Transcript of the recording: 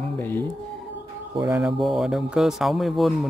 Để ý. Bộ này là bộ động cơ 60V.